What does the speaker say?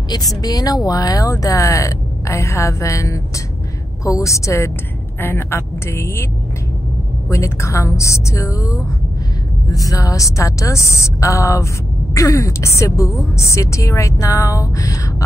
It's been a while that I haven't posted an update when it comes to the status of Cebu City right now.